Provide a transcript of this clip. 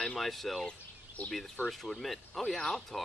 I myself will be the first to admit, oh yeah, I'll talk.